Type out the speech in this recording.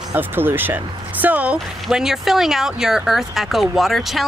Of pollution. So when you're filling out your EarthEcho Water Challenge,